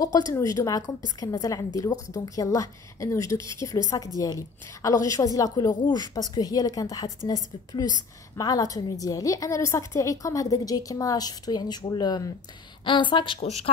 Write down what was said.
وقلت نوجدو معكم parce que مازال عندي الوقت، donc يلاه نوجدو كيف كيف le sac ديالي. Alors j'ai choisi la couleur rouge parce que هي اللي كانت حتتناسب plus مع la tenue ديالي. أنا le sac تاعي comme هكذاك جاي كيما شفتو، يعني شغل un sac.